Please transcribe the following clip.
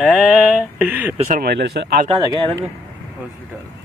तो सर महिला आज कहाँ जाके आया था? हॉस्पिटल।